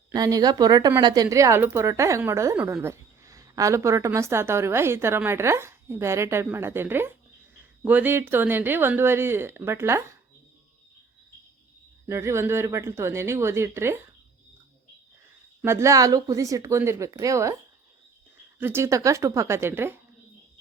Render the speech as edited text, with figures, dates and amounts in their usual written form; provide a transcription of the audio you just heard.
ನಾನೀಗ ಪರೋಟ ಮಾಡತ್ತೇನೆ ರೀ. ಆಲೂ ಪರೋಟ ಹೆಂಗೆ ಮಾಡೋದು ನೋಡೋಣ ಬರ್ರಿ. ಆಲೂ ಪರೋಟ ಮಸ್ತ್ ಆತಾವ್ರಿವ. ಈ ಥರ ಮಾಡ್ರೆ ಬೇರೆ ಟೈಪ್ ಮಾಡತ್ತೇನೆ ರೀ. ಗೋಧಿ ಹಿಟ್ಟು ತೊಗೊಂಡೇನಿ ರೀ 1.5 ಬಟ್ಲ. ನೋಡ್ರಿ, 1.5 ಬಟ್ಲು ತೊಗೊಂಡೇನಿ ಗೋಧಿ ಹಿಟ್ಟು ರೀ. ಮೊದ್ಲ ಆಲೂ ಕುದಿಸಿ ಇಟ್ಕೊಂಡಿರ್ಬೇಕು ರೀ ಅವ. ರುಚಿಗೆ ತಕ್ಕಷ್ಟು ಉಪ್ಪು ಹಾಕತ್ತೇನೆ ರೀ.